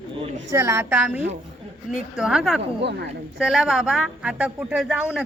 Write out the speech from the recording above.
चला, आता आम्ही निघतो हा काकू. चला बाबा, आता कुठं जाऊ नका.